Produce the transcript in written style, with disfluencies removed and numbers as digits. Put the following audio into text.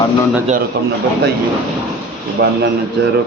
બહારનો નજારો તમને બતાવીએ કે બહારના નજારો.